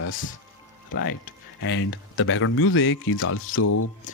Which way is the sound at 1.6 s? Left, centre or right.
Left.